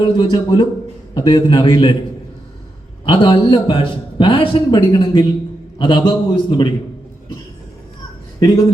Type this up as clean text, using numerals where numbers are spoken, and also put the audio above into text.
ചോദിച്ചാൽ പോലും അദ്ദേഹത്തിന് അറിയില്ലായിരിക്കും. അതല്ല പാഷൻ. പാഷൻ പഠിക്കണമെങ്കിൽ അത് അബ മൂവീസ് പഠിക്കണം. എനിക്കൊന്ന്.